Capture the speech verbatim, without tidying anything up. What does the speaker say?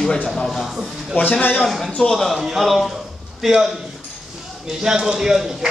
会讲到它。我现在要你们做的，Hello，第二题，你现在做第二题就。